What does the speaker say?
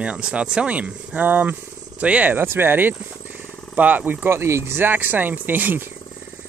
Out and start selling them. So yeah, that's about it. But we've got the exact same thing.